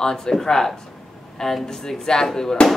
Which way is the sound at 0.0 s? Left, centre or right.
Centre.